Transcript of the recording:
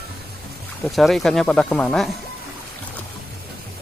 Kita cari ikannya pada kemana.